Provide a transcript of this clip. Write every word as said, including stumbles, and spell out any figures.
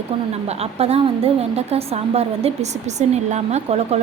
எடுக்கணும் நம்ம. அப்போ தான் வந்து வெண்டைக்காய் சாம்பார் வந்து பிசு பிசுன்னு இல்லாமல் கொல கொல.